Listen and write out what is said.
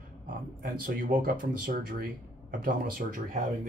And so you woke up from the surgery, abdominal surgery, having